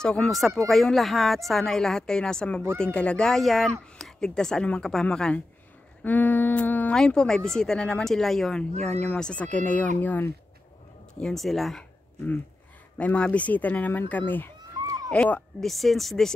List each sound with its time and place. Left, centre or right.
0.0 s speech: centre
0.3 s speech: centre; by 6.9 s left
6.9 s speech: centre
11.3 s speech: centre
12.9 s speech: centre
15.6 s speech: centre